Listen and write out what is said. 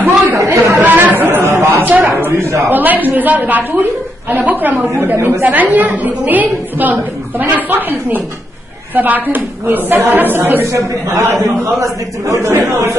جوزة الحق بقى نفسك بسرعة. والله مش هزار، ابعتولي. أنا بكره موجودة من 8 ل 2 في طنطا، 8 الصبح ل 2، فابعتولي. والسبت نفس القصة. بعد ما نخلص نكتب ال order هنا.